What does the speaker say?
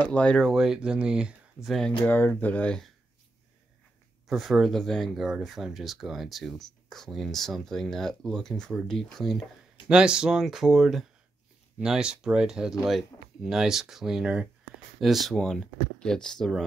Lighter weight than the Vanguard, but I prefer the Vanguard if I'm just going to clean something, not looking for a deep clean. Nice long cord, nice bright headlight, nice cleaner. This one gets the run.